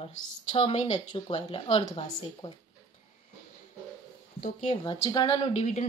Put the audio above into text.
6 મહિના જ ચૂકવાય એટલે અર્ધવાર્ષિક હોય. તો કે વચગાળાનું ડિવિડન્ડ.